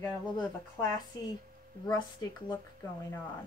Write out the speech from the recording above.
Got a little bit of a classy, rustic look going on.